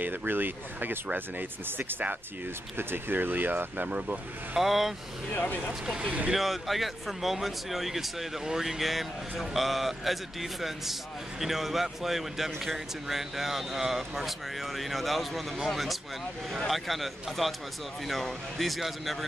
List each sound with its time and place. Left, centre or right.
0.3 s speech: right
3.8 s speech: right
4.6 s speech: centre
5.9 s speech: right
6.3 s speech: centre